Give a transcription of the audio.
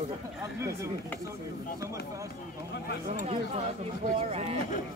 I literally so much faster.